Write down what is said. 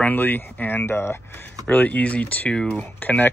Friendly and really easy to connect.